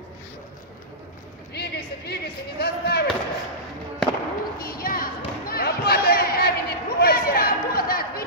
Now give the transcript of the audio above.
Двигайся, двигайся, не застаивайся. Руки, я. Работай руками, не бойся. Работай.